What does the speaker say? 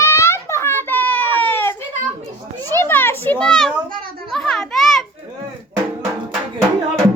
Mahadev, Shiva Shiva Mahadev. কি হবে?